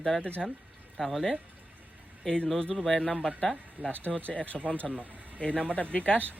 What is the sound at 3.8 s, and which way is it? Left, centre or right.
Speech, right.